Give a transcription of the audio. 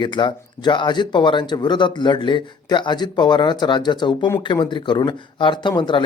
घेतला. ज्या अजित पवारांच्या विरोधात लढले त्या अजित पवारांनाच राज्याचा उपमुख्यमंत्री करून अर्थ मंत्रालय.